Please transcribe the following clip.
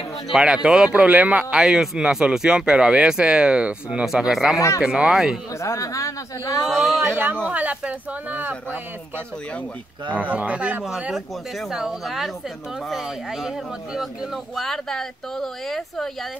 Para todo problema hay una solución, pero a veces nos aferramos a que no hay. No hallamos a la persona, pues, que de agua. Ajá. Para poder desahogarse, entonces ahí es el motivo que uno guarda todo eso, ya.